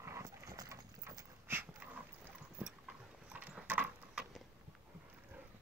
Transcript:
(no speech)